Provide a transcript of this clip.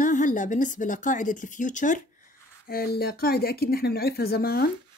هلا بالنسبة لقاعدة ال future، القاعدة أكيد نحن بنعرفها زمان.